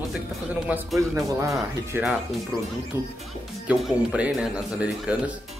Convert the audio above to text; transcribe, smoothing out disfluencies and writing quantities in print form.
Vou ter que tá fazendo algumas coisas, né? Vou lá retirar um produto que eu comprei, né, nas Americanas.